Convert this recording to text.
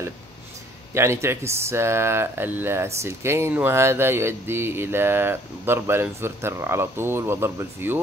يعني تعكس السلكين، وهذا يؤدي إلى ضرب الانفرتر على طول وضرب الفيوز.